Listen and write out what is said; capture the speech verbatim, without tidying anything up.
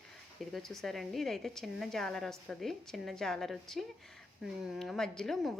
ఇదిగో చూసారండి, ఇదైతే చిన్న జాలర్ వస్తుంది. చిన్న జాలర్ వచ్చి మధ్యలో మువ్వ.